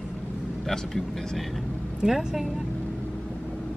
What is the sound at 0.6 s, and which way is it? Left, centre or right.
Speech, centre.